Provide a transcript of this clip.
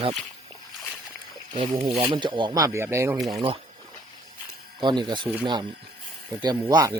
ครับ แต่บ่ฮู้ว่ามันจะออกมาแบบใดเนาะพี่น้องเนาะ ตอนนี้ก็สูบน้ำตั้งแต่มื้อวาน